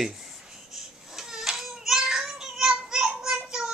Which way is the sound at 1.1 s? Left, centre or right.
Centre.